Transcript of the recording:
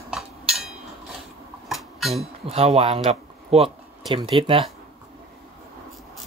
ถ้าวางกับพวกเข็มทิศนะ